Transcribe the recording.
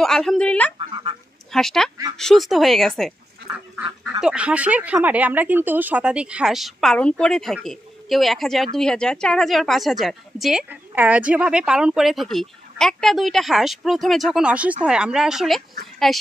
তো আলহামদুলিল্লাহ হাঁসটা সুস্থ হয়ে গেছে। তো হাঁসের খামারে আমরা কিন্তু শতাধিক হাঁস পালন করে থাকি, কেউ 1000, 2000, 4000, 5000, যেভাবে পালন করে থাকি। একটা দুইটা হাঁস প্রথমে যখন অসুস্থ হয় আমরা আসলে